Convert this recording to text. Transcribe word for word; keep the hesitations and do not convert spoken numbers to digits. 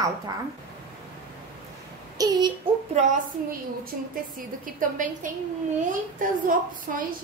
tá? E o próximo e último tecido, que também tem muitas opções.